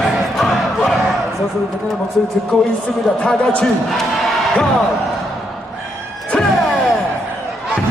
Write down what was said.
선수들 팬들의 목소리 듣고 있습니다. 다 같이 1, 2.